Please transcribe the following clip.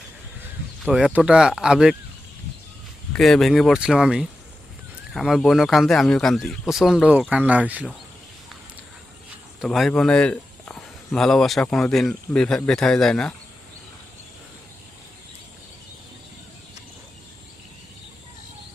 তো এতটা আবেগকে ভেঙে পড়ছিলাম আমি, আমার বোনও কান্দে, আমিও কান্দি, প্রচণ্ড কান্না হয়েছিল। তো ভাই বোনের ভালোবাসা কোনোদিন বৃথায় যায় না।